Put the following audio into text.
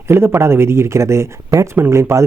எழுதப்படாத விதி இருக்கிறது. பேட்ஸ்மேன்களின்